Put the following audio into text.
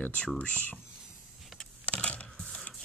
Answers.